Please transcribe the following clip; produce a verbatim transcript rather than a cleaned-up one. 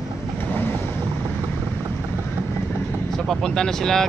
So papunta na sila.